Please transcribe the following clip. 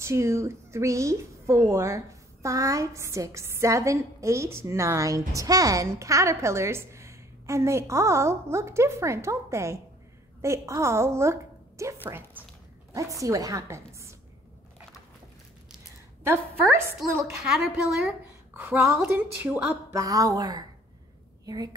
2, 3, 4, 5, 6, 7, 8, 9, 10 caterpillars, and they all look different, don't they? They all look different. Let's see what happens. The first little caterpillar crawled into a bower. Here it